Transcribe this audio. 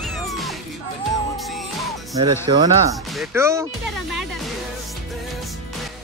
मेरा सोना बेटू।